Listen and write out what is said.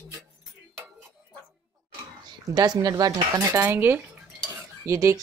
10 minute बाद ढक्कन हटाएंगे। ये देखिए।